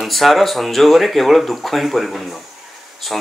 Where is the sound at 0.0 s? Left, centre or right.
Centre.